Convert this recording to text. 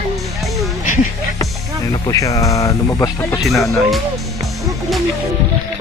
Ayan na po siya, lumabas na po si nanay.